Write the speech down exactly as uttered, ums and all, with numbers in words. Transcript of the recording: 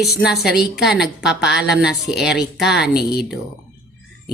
Na si Rica, nagpapaalam na si Erica ni Ido.